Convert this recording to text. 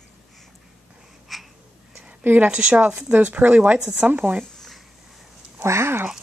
You're going to have to show off those pearly whites at some point. Wow.